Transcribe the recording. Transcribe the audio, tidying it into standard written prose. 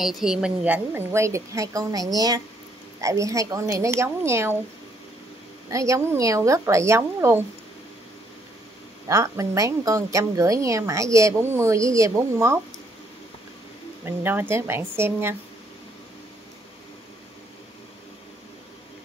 Thì mình rảnh mình quay được hai con này nha. Tại vì hai con này nó giống nhau, nó giống nhau rất là giống luôn. Đó, mình bán con 150 nha, mã D40 với D41. Mình đo cho các bạn xem nha.